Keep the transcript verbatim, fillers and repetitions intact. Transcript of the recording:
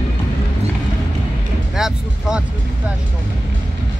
An absolute consummate professional.